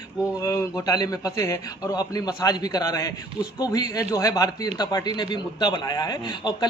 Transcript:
वो घोटाले में फंसे हैं और अपनी मसाज भी करा रहे हैं, उसको भी जो है भारतीय जनता पार्टी ने भी मुद्दा बनाया है। और कल।